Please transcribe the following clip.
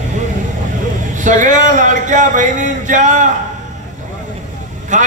सगळ्या लाडक्या बहिणींच्या.